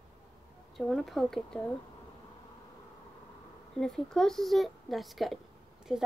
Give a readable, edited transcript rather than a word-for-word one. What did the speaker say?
Don't want to poke it though. And if he closes it, that's good, because